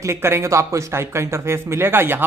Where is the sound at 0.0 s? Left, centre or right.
Right.